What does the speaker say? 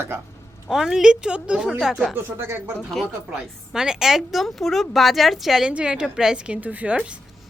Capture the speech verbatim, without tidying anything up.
টাকা। অনলি চোদ্দশো টাকা। চোদ্দশো টাকা, একবার ধামাকা প্রাইস। মানে একদম পুরো বাজার চ্যালেঞ্জিং একটা প্রাইস কিন্তু ভিউয়ার্স।